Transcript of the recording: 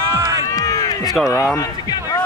Let's go, Ram.